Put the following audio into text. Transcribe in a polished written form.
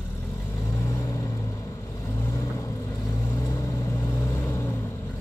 (no speech)